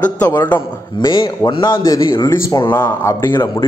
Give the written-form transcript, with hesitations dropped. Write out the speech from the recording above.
அடுத்த வருடம் மே 1ஆம் தேதி ரிலீஸ் பண்ணலாம் அப்படிங்கிற முடிவு.